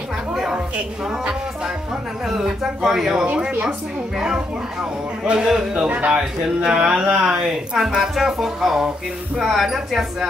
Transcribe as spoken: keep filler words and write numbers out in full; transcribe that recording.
Có nước tổng tài thiên lá lai. Ăn mà chớ phục khẩu kinh phưa nhất chia sẻ.